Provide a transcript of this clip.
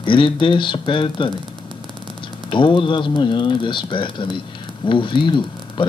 Ele desperta-me. Todas as manhãs desperta-me o ouvido para